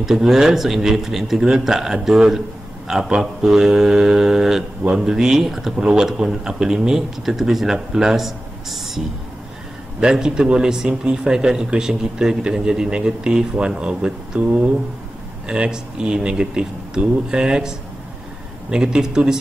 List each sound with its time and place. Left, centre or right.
0.0 s speech: centre
15.4 s speech: centre